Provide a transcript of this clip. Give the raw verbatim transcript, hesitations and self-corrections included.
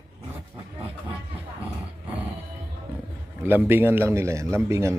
Lambingan lang nila yan. Lambingan.